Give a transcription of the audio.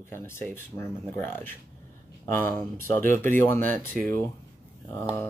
Kind of save some room in the garage. So I'll do a video on that too.